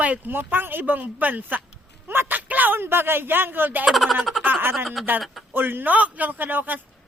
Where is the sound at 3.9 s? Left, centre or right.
Centre.